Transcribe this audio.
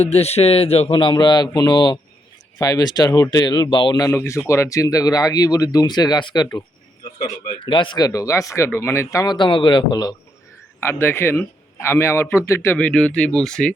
দেশে যখন আমরা কোনো 5 স্টার হোটেল বা অন্যান্য কিছু করার চিন্তা করি, আগেই বলি দুমসে গাছ কাটো, গাছ কাটো, গাছ কাটো, মানে তামা তামা করে ফেলো। আর দেখেন, আমি আমার প্রত্যেকটা ভিডিওতেই বলছি।